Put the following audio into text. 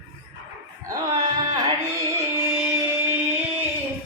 வாடி.